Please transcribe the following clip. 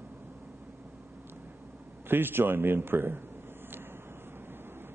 Please join me in prayer.